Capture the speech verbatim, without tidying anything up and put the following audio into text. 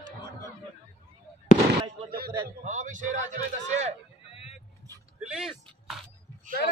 हाँ भी शेरा जिवें दस्सिया रिलीज।